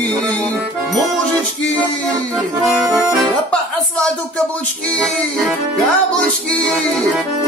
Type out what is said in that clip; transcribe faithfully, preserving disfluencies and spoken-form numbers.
Мужички, да по асфальту каблучки, каблучки.